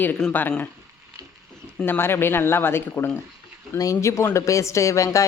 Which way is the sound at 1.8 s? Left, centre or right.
Left.